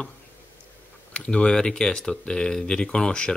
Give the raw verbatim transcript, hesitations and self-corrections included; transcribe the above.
Dove aveva richiesto eh, di riconoscere.